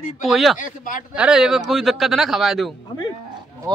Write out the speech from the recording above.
भैया। अरे ये कोई दिक्कत ना, खवा दो।